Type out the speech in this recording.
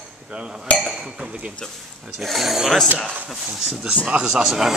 Komm, wir gehen so. Also, Das.